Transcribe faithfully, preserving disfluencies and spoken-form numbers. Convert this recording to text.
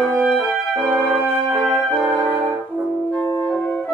(no speech)